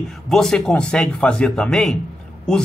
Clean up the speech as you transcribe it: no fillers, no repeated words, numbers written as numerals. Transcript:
Você consegue fazer também?